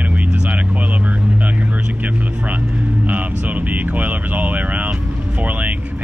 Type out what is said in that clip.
And we designed a coilover conversion kit for the front. So it'll be coilovers all the way around, 4-link.